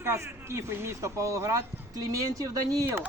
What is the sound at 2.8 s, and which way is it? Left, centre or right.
Speech, right.